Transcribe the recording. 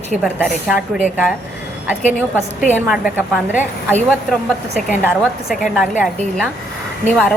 ಬರ್ತಾರೆ ಶಾರ್ಟ್ ವಿಡಿಯೋಕ್ಕೆ. ಅದಕ್ಕೆ ನೀವು ಫಸ್ಟ್ ಏನು ಮಾಡಬೇಕಪ್ಪ ಅಂದರೆ 59 ಸೆಕೆಂಡ್, 60 ಸೆಕೆಂಡ್ ಆಗಲಿ ಅಡ್ಡಿ ಇಲ್ಲ, ನೀವು.